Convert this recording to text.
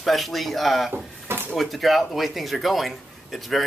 Especially with the drought, the way things are going, it's very